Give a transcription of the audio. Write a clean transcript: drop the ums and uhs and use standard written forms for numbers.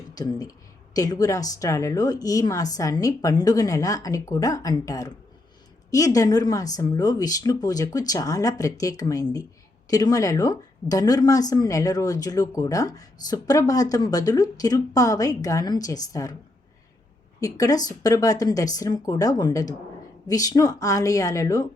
చెబుతుంది. తెలుగు రాష్ట్రాలలో ఈ మాసాన్ని పండుగ నెల అని కూడా అంటారు. ఈ ధనుర్మాసంలో విష్ణు పూజకు చాలా ప్రత్యేకమైంది. తిరుమలలో ధనుర్మాసం నెల రోజులు కూడా సుప్రభాతం బదులు తిరుప్పావై గానం చేస్తారు. ఇక్కడ సుప్రభాతం దర్శనం కూడా ఉండదు. విష్ణు ఆలయాలలో.